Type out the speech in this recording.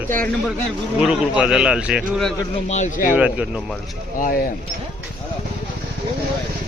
4 number કઈ? ગુરુકૃપા દલાલ છે. શિવરાજગઢ નો માલ છે. શિવરાજગઢનો માલ છે. હા, એમ.